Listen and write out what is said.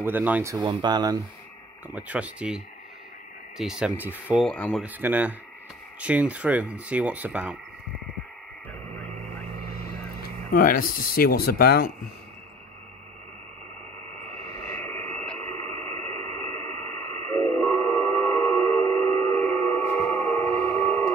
With a 9-to-1 balun. Got my trusty D74, and we're just gonna tune through and see what's about. Alright, let's just see what's about.